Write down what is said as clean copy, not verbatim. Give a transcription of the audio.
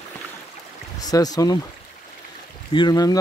Ses tonum yürümemde.